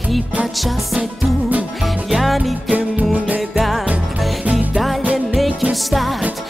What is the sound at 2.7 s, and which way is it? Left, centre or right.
Music, right.